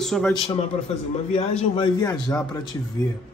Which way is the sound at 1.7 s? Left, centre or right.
Centre.